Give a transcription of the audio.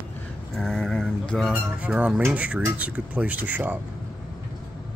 And if you're on Main Street, it's a good place to shop.